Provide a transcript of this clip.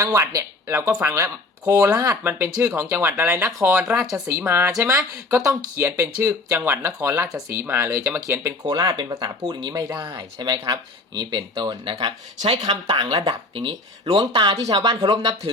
จังหวัดเนี่ยเราก็ฟังแล้วโคราชมันเป็นชื่อของจังหวัดอะไรนครราชสีมาใช่ไหมก็ต้องเขียนเป็นชื่อจังหวัดนครราชสีมาเลยจะมาเขียนเป็นโคราชเป็นภาษาพูดอย่างนี้ไม่ได้ใช่ไหมครับอย่างนี้เป็นต้นนะครับ ใช้คำต่างระดับอย่างนี้ หลวงตาที่ชาวบ้านเคารพนับถือ